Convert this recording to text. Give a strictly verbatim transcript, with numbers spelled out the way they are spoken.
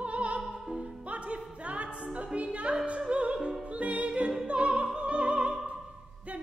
But if that's a be natural, played in the hop, then.